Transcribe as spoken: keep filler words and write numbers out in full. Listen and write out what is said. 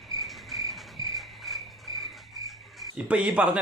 ഇപ്പൊ ഈ പറഞ്ഞ.